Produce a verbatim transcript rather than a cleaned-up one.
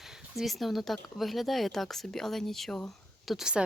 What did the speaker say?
Звісно, воно так виглядає так собі, але нічого. Тут все.